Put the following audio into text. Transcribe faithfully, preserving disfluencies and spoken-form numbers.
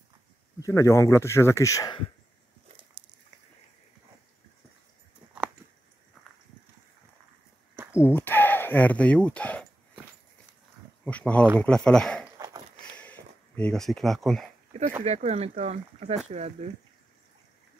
Úgyhogy nagyon hangulatos ez a kis út, erdei út. Most már haladunk lefele, még a sziklákon. Itt azt hívják, olyan, mint a, az esőerdő.